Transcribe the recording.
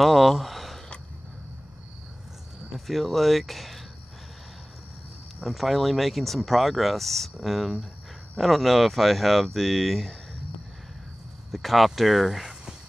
All, I feel like I'm finally making some progress, and I don't know if I have the copter.